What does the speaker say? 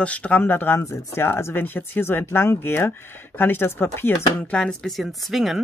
Das stramm da dran sitzt, ja. Also wenn ich jetzt hier so entlang gehe, kann ich das Papier so ein kleines bisschen zwingen.